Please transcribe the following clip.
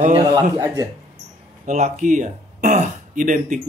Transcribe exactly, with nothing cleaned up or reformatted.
Hanya lelaki aja. Lelaki ya. Identik.